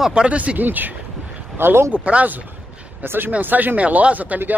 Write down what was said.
A parada é a seguinte, a longo prazo, essas mensagens melosas, tá ligado?